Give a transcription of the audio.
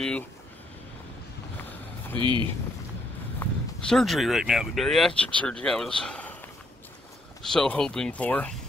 Do the surgery right now, the bariatric surgery I was so hoping for.